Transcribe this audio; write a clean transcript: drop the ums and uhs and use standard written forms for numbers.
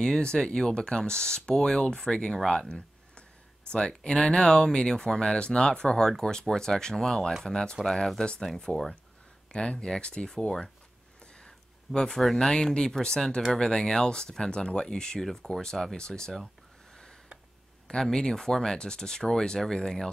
Use it, you will become spoiled frigging rotten. It's like, and I know medium format is not for hardcore sports action wildlife, and that's what I have this thing for. Okay, the XT4. But for 90% of everything else, depends on what you shoot, of course, obviously so. God, medium format just destroys everything else.